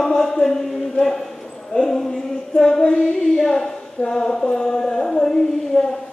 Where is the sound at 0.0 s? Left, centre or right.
Centre.